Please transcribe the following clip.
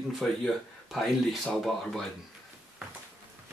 Fall hier peinlich sauber arbeiten.